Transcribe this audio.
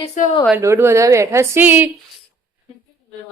લોટ બધા બેઠા છીએ.